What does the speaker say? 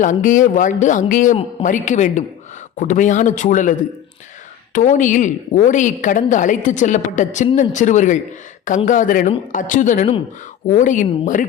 அங்கேயே வாழ்ந்து அங்கேயே மரிக்க வேண்டும். கொடுமையான சூழல் அது. தோணியில் ஓடையை கடந்து அழைத்துச் செல்லப்பட்ட சின்னஞ்சிறுவர்கள் கங்காதரனும் அச்சுதனனும் ஓடையின் மறு